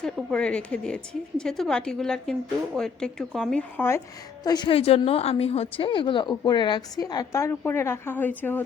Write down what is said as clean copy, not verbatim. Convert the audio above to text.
উপরে রেখে দিয়েছি। যেহেতু বাটিগুলার কিন্তু ওয়েটটা একটু কমই হয়, তো সেই জন্য আমি হচ্ছে এগুলো উপরে রাখছি। আর তার উপরে রাখা হয়েছে।